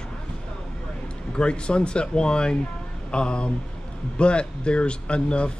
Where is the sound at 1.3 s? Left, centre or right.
Left.